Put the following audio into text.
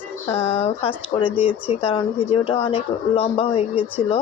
Fast করে দিয়েছি, কারণ ভিডিওটা অনেক লম্বা হয়ে গিয়েছিল।